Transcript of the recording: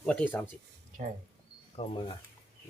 วันที่30 ใช่ เข้ามา